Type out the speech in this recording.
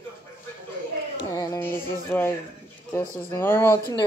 And this is the normal Kinder.